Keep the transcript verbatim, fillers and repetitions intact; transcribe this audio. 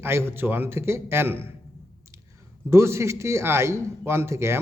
I হচ্ছে one থেকে N. Do sixty I one থেকে।